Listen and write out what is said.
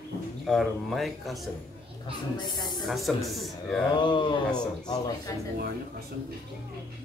Are my cousin. Cousins. Cousins. Ya, cousins. Oh, All of Semuanya cousin.